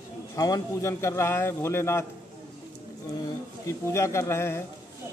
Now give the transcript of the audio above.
हवन पूजन कर रहा है, भोलेनाथ की पूजा कर रहे हैं।